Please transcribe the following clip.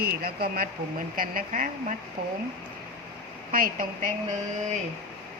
แล้วก็มัดผมเหมือนกันนะคะ มัดผม ห้อยตรงแตงเลย